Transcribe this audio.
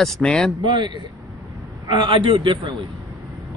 Man. I do it differently.